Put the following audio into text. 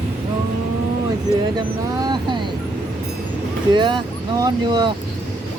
โอ้ยเสือจำได้ เสือนอนอยู่อะ